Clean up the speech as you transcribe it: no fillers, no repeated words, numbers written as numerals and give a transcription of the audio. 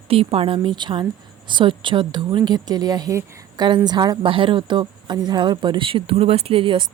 ती पानं मी छान स्वच्छ धुवून घेतलेली आहे, कारण झाड बाहेर होतं आणि झाडावर बरीचशी धूळ बसलेली असते.